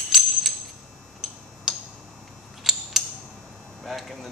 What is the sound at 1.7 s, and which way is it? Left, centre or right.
Tick-tock, centre.